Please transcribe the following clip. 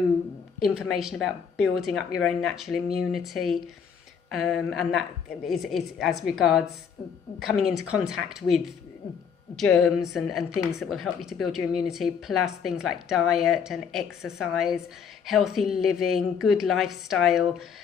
Information about building up your own natural immunity, and that is as regards coming into contact with germs and things that will help you to build your immunity, plus things like diet and exercise, healthy living, good lifestyle.